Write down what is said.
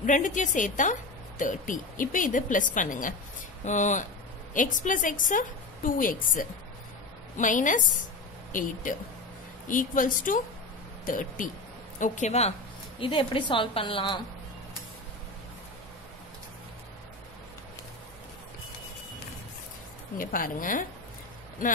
ரெண்டுத்தையும் சேர்த்தா 30. இப்போ இதை ப்ளஸ் பண்ணுங்க. X plus x 2x minus 8 equals to 30. ஓகேவா? இதை எப்படி சால்வ் பண்ணலாம்? இங்க பாருங்க. நான்